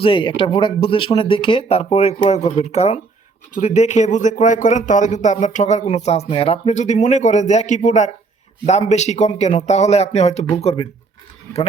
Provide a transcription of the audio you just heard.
একটা প্রোডাক্ট বুঝে শুনে দেখে তারপরে ক্রয় করবেন, কারণ যদি দেখে বুঝে ক্রয় করেন তাহলে কিন্তু আপনার ঠকার কোনো চান্স নেই। আর আপনি যদি মনে করেন যে একই প্রোডাক্ট দাম বেশি কম কেন, তাহলে আপনি হয়তো ভুল করবেন। কারণ